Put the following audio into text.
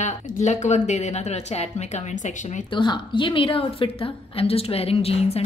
Luck वक दे देना थोड़ा चैट में, कमेंट सेक्शन में। तो हाँ, ये मेरा आउटफिट था। I am just wearing jeans and